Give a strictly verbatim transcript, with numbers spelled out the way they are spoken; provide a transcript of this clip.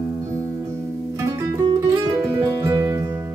(no speech)